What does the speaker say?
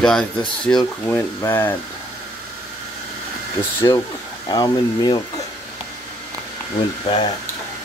Guys, the silk went bad. The silk almond milk went bad.